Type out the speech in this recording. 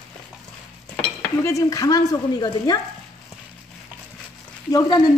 요게 지금 강황소금이거든요. 여기다 넣는.